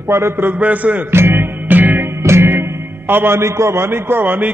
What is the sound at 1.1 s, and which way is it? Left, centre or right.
Music, right.